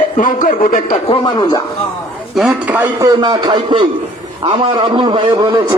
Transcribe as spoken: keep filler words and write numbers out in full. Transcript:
নৌকার ভোট একটা কমানো যা। ঈদ খাইতে না খাইতেই আমার আবুল ভাই বলেছে।